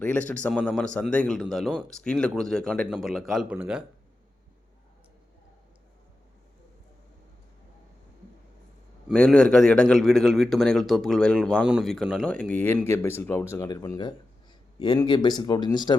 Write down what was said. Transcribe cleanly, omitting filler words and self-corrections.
Real estate சம்மந்தமான சந்தேகங்கள் இருந்தாலும் ஸ்க்ரீனில் கொடுத்துருக்க கான்டாக்ட் நம்பரில் கால் பண்ணுங்கள். மேலும் இருக்காத இடங்கள், வீடுகள், வீட்டு மனைகள், தோப்புகள், வயல்கள் வாங்கணும் விற்கணும்னாலும் எங்கள் ஏஎன்கே பைசல் ப்ராப்பர்ட்டிஸை கான்டாக்ட் பண்ணுங்கள். ஏஎன்கே பைசல் ப்ராப்பர்ட்டி இன்ஸ்டா.